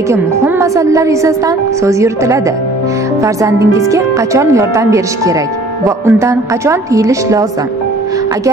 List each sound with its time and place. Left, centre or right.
0.1 s a woman's voice: centre